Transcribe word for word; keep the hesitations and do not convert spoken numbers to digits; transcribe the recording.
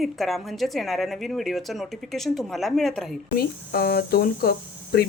Hit करा, म्हणजेच येणाऱ्या नवीन व्हिडिओचं नोटिफिकेशन तुम्हाला मिळत राहील. मी दोन कप.